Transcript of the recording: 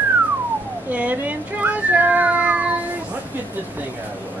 Hidden treasures. Let's get this thing out of the way.